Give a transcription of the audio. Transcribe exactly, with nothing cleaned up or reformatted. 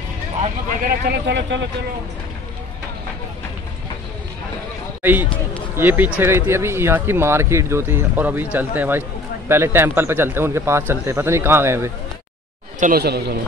चलो चलो चलो चलो भाई ये पीछे गई थी अभी यहाँ की मार्केट जो थी, और अभी चलते हैं भाई, पहले टेम्पल पे चलते हैं, उनके पास चलते हैं, पता नहीं कहाँ गए वे। चलो चलो चलो।